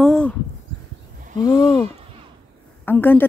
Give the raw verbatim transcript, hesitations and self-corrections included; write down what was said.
Oh. Oh. Ang ganda.